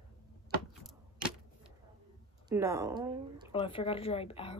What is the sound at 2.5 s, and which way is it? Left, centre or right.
Speech, centre.